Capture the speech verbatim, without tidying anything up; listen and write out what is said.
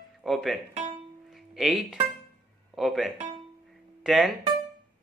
Open, eight, open, ten.